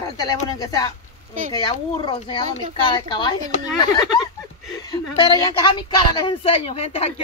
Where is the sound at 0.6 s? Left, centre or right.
Centre.